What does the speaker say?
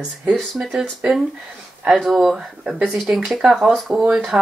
Hilfsmittels bin. Also bis ich den Klicker rausgeholt habe.